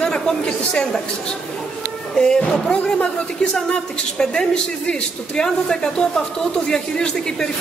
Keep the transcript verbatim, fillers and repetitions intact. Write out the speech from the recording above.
Ακόμη και της ένταξης. Ε, το πρόγραμμα αγροτικής ανάπτυξης, πεντέμισι δις, το τριάντα τοις εκατό από αυτό το διαχειρίζεται και η περιφέρεια.